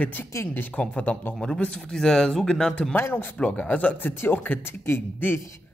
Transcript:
Kritik gegen dich kommt, verdammt nochmal. Du bist doch dieser sogenannte Meinungsblogger, also akzeptiere auch Kritik gegen dich.